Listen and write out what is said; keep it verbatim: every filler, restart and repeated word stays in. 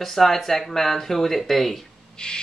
Besides Eggman, who would it be?